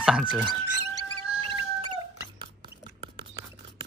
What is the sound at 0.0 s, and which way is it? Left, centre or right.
Speech, centre.